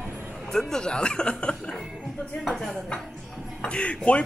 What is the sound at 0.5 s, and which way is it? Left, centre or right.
Speech, centre.